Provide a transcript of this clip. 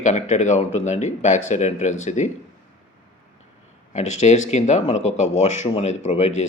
కనెక్టెడ్గా ఉంటుందండి. Back side entrance ఇది. And stairs కింద మనకు ఒక వాష్రూమ్ అనేది ప్రొవైడ్ చేసి.